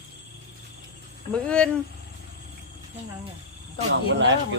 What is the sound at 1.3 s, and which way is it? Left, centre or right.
Speech, centre.